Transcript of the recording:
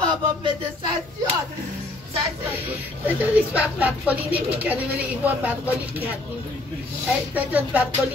بابا بده سجاد. سجاد، سجاد هیچ وقت بدقولی نمی‌کرده، ولی این بار بدقولی کردی. سجاد، بدقولی.